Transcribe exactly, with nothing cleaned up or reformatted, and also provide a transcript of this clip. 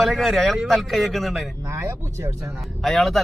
കയറി അയാൾ തലക്കയ്യേക്കുന്നുണ്ടായിന്. നായ പൂച്ച. അയാള്.